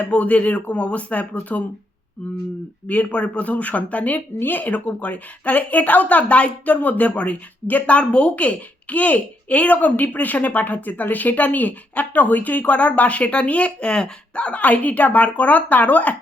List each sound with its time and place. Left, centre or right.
0.1 s a woman's voice: left
2.8 s a woman's voice: left
4.4 s a woman's voice: left